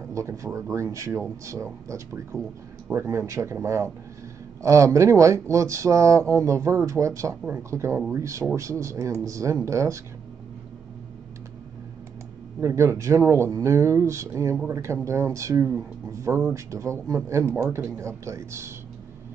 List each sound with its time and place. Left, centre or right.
0.1 s speech: right
12.5 s speech: right